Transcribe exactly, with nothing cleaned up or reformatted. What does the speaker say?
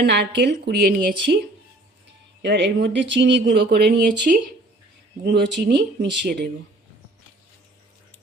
নারকেল কুড়িয়ে নিয়েছি। এবার এর মধ্যে চিনি গুঁড়ো করে নিয়েছি, গুঁড়ো চিনি মিশিয়ে দেব।